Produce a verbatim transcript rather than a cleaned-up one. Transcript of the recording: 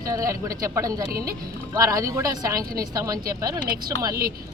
గారికి కూడా చెప్పడం జరిగింది. వారు అది కూడా శాంక్షన్ ఇస్తామని చెప్పారు. నెక్స్ట్ మళ్ళీ.